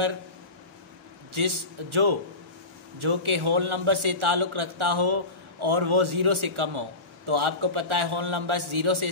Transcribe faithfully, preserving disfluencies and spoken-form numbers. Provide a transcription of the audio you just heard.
जिस जो जो कि होल नंबर से ताल्लुक़ रखता हो और वो ज़ीरो से कम हो। तो आपको पता है whole number zero से।